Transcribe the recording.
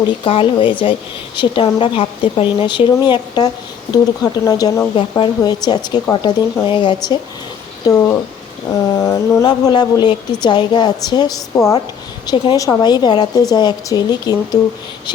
কাল হয়ে যায় সেটা আমরা ভাবতে পারি না। সেরমই একটা দুর্ঘটনাজনক ব্যাপার হয়েছে আজকে কটা দিন হয়ে গেছে। তো লোনাভোলা বলে একটি জায়গা আছে, স্পট, সেখানে সবাই বেড়াতে যায় অ্যাকচুয়ালি, কিন্তু।